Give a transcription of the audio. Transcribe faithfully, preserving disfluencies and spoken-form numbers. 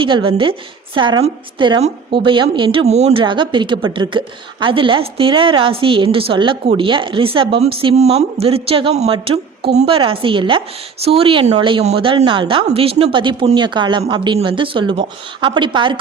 வந்து சரம், ஸ்திரம், உபயம் என்று மூன்றாக பிரிக்கப்பட்டிருக்கு. அதில் ஸ்திர ராசி என்று சொல்லக்கூடிய ரிஷபம், சிம்மம், விருச்சகம் மற்றும் கும்ப ராசியில் சூரியன் நுழையும் முதல் நாள் தான் விஷ்ணுபதி புண்ணிய காலம் அப்படின்னு வந்து சொல்லுவோம். அப்படி பார்க்க.